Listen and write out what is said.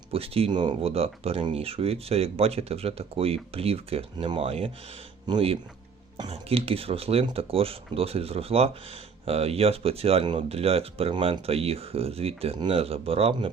Постійно вода перемішується. Як бачите, вже такої плівки немає. Ну і кількість рослин також досить зросла. Я спеціально для експеримента їх звідти не забирав, не